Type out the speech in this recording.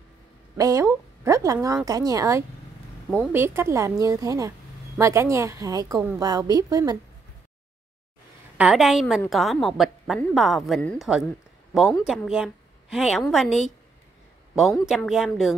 Béo, rất là ngon cả nhà ơi. Muốn biết cách làm như thế nào, mời cả nhà hãy cùng vào bếp với mình. Ở đây mình có một bịch bánh bò Vĩnh Thuận 400g, 2 ống vani, 400g đường.